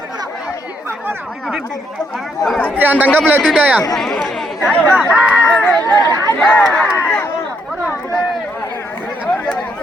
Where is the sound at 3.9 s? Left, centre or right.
Centre.